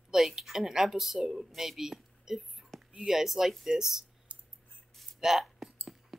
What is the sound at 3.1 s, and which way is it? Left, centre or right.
Speech, centre.